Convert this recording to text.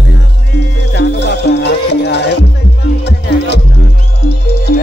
Nih, jangan lupa bahagia. Itu yang penting ya, jangan lupa.